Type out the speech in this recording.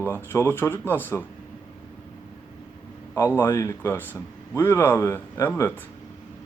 Çoluk çocuk nasıl? Allah iyilik versin. Buyur abi, emret.